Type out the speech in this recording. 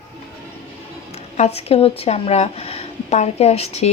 আজকে হচ্ছে আমরা পার্কে আসছি।